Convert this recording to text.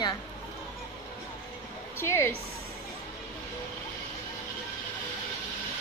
Niya. Cheers!